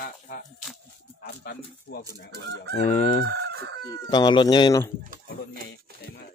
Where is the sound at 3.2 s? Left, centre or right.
Right.